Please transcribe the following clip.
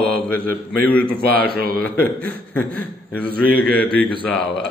Mayur is professional. It's really good, ठीक है साहब।